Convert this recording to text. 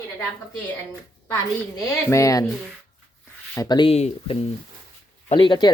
ดำกับเจอันปาลีนี่ แม่น ให้ปารีเพิ่น ปารีกับเจ